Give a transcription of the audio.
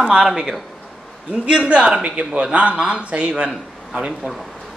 நம்ம ஆரம்பிக்கிறோம். இங்கிருந்து ஆரம்பிக்கும் போது தான் நான் சைவன் அப்படின்னு சொல்கிறோம்.